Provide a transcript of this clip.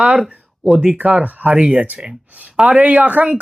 অধিকার হারিয়েছে। আর এই আকাঙ্ক্ষা।